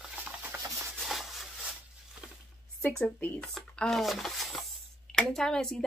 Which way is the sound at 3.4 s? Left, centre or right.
Centre.